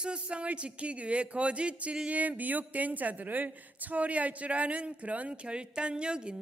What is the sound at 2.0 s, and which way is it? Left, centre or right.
A woman's voice, right.